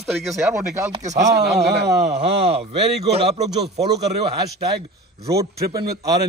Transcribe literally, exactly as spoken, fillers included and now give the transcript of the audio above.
तरीके से यार वो निकाल किस किस का नाम लेना है। हाँ हाँ, वेरी गुड। आप लोग जो फॉलो कर रहे हो hashtag road trippin with R.